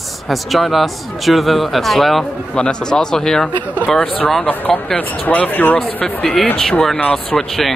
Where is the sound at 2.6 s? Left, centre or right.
Centre.